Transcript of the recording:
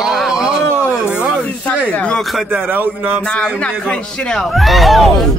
Oh, shit. We gonna cut that out, you know what I'm saying? Nah, we not cutting shit out. Oh.